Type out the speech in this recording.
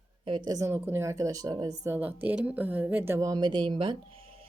Evet, ezan okunuyor arkadaşlar. Aziz Allah diyelim ve devam edeyim ben.